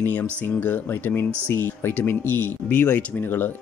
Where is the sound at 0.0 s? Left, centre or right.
Left.